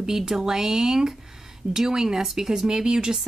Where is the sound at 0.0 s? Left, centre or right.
Centre.